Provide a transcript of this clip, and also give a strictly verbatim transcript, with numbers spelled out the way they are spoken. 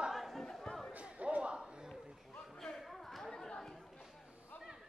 Boa!